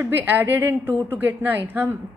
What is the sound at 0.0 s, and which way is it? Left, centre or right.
A woman's voice, right.